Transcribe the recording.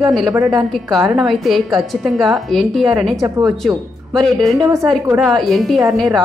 నిలబడడానికి కారణమైతే ఖచ్చితంగా ఎన్టీఆర్ అనే చెప్పవచ్చు. మరి రెండవసారి కూడా ఎన్టీఆర్నే.